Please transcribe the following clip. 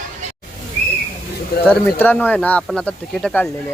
तर मित्रांनो आहे ना, आपण आता तिकीट काढलेले.